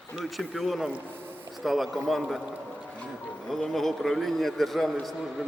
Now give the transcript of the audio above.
Ну і чемпіоном стала команда Головного управління Державної служби.